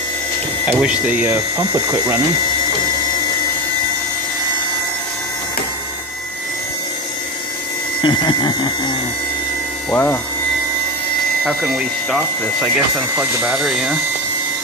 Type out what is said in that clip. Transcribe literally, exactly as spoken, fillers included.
I wish the uh, pump would quit running. Wow. How can we stop this? I guess unplug the battery, huh?